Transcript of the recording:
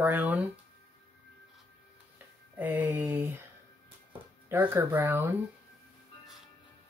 Brown, a darker brown.